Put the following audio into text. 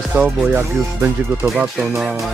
To, bo jak już będzie gotowa, to na